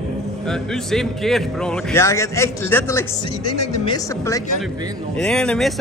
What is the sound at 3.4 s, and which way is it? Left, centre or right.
Speech, left.